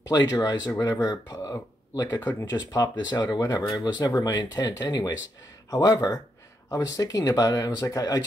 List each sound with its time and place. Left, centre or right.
0.1 s speech: left
3.1 s speech: left